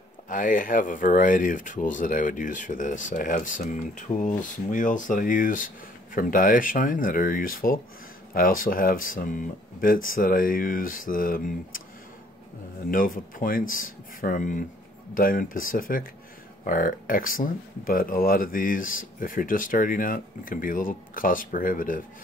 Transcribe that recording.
I have a variety of tools that I would use for this. I have some tools, some wheels that I use from DiaShine that are useful. I also have some bits that I use, the Nova points from Diamond Pacific are excellent, but a lot of these, if you're just starting out, can be a little cost prohibitive.